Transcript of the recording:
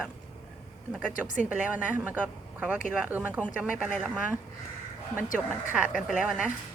มันก็จบสิ้นไปแล้วนะ มันก็เขาก็คิดว่าเออมันคงจะไม่เป็นไรหรอกมั้ง มันจบมันขาดกันไปแล้วนะ